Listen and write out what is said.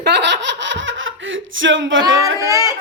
100. अरे.